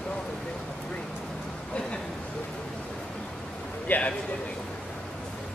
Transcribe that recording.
Yeah, absolutely.